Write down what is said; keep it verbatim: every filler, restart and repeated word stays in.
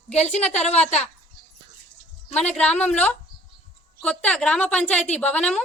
గెలిచిన తర్వాత మన గ్రామంలో కొత్త గ్రామ పంచాయతీ భవనము.